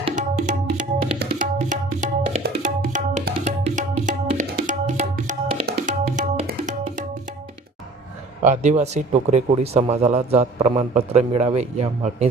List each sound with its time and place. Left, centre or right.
0.0 s tabla: right
8.4 s speech: right